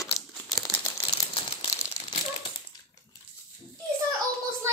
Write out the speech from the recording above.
What? These are almost like